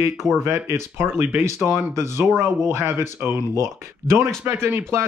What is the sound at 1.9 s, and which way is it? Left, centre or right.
Speech, right.